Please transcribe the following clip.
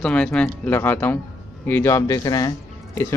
तो मैं इसमें लगाता हूँ, ये जो आप देख रहे हैं इसमें।